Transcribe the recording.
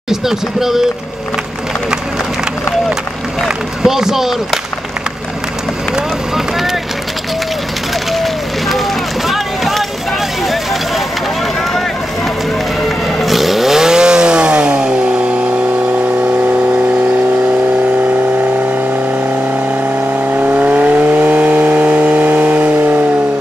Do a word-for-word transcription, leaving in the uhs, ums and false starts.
Místa připravit. Pozor!